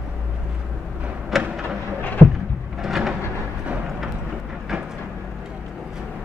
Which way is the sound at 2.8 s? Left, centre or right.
Centre.